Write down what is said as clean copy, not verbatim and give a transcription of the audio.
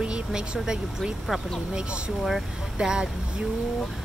Breathe, make sure that you breathe properly. Make sure that you